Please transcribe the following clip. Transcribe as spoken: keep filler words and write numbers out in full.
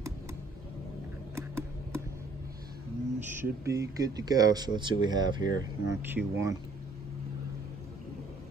Should be good to go. So let's see what we have here. We're on Q one.